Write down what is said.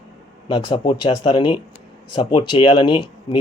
నాకు సపోర్ట్ చేస్తారని, సపోర్ట్ చేయాలని. మీ.